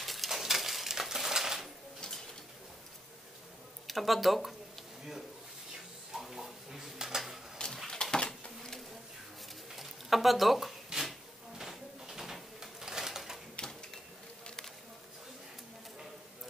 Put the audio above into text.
Ободок. Ободок.